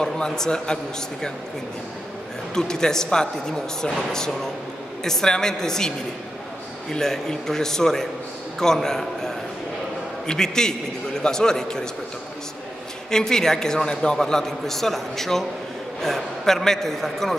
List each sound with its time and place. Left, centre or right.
0.0 s a man's voice: centre
2.5 s a man's voice: centre
13.1 s a man's voice: centre